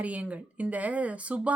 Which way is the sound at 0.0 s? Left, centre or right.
Right.